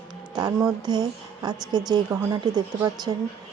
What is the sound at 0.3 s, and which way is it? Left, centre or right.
A woman's voice, centre.